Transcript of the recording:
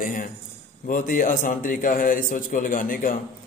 हैं। बहुत ही आसान तरीका है इस स्विच को लगाने का।